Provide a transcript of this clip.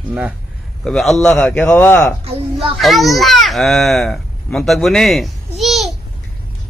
না, কবে আল্লাহ খা। কে খাওয়া? আল্লাহ। হ্যাঁ, মন থাকবো নি? জি।